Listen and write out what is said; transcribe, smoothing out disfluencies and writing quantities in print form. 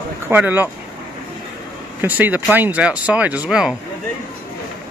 Quite a lot. You can see the planes outside as well.